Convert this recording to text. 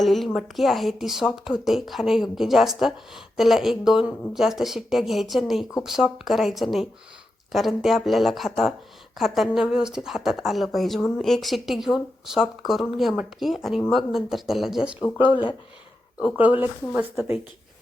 आलेली मटकी आहे ती सॉफ्ट होते, खाण्यायोग्य. जास्त त्याला एक दोन जास्त शिट्ट्या घ्यायच्या नाही, खूप सॉफ्ट करायचं नाही, कारण ते आपल्याला खाताना व्यवस्थित हातात आलं पाहिजे. म्हणून एक शिट्टी घेऊन सॉफ्ट करून घ्या मटकी आणि मग नंतर त्याला जस्ट उकळवलं की मस्तपैकी.